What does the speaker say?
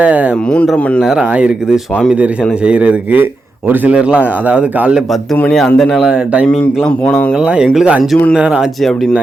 3.5 மணி நேரம் ஆயிருக்குது சுவாமி தரிசனம் செய்கிறதுக்கு. ஒரு சிலர்லாம் அதாவது காலைல 10 மணி அந்த நேர டைமிங்க்கெலாம் போனவங்கெல்லாம் எங்களுக்கு 5 மணி நேரம் ஆச்சு அப்படின்னா.